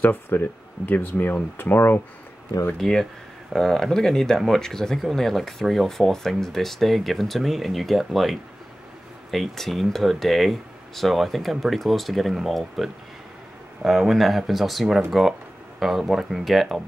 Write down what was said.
Stuff that it gives me on tomorrow, you know, the gear. I don't think I need that much, because I think I only had like 3 or 4 things this day given to me, and you get like 18 per day, so I think I'm pretty close to getting them all, but when that happens, I'll see what I've got, what I can get. I'll